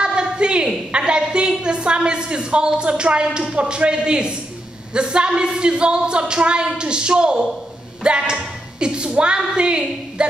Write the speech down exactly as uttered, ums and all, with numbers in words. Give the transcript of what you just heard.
Thing, and I think the psalmist is also trying to portray this. The psalmist is also trying to show that it's one thing that